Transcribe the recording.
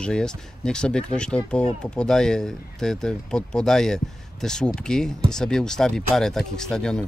Że jest. Niech sobie ktoś to podaje te słupki i sobie ustawi parę takich stadionów.